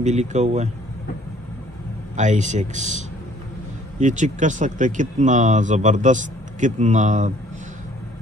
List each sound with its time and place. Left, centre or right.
0.0 s speech: centre
2.1 s speech: centre